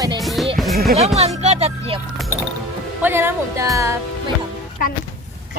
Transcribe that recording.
ไปในนี้ แล้วมันก็จะเจ็บ เพราะฉะนั้นผมจะไม่ทำ กัน